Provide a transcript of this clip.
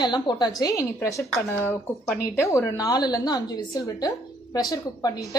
எல்லாம் போட்டாச்சு. இனி ப்ரெஷர் குக் பண்ணிவிட்டு ஒரு 4லேருந்து 5 விசில் விட்டு ப்ரெஷர் குக் பண்ணிவிட்டு.